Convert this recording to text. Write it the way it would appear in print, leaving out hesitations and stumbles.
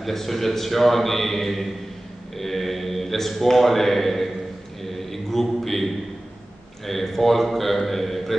Le associazioni, le scuole, i gruppi folk.